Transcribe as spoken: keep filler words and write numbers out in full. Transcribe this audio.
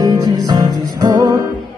Ages, you just hold.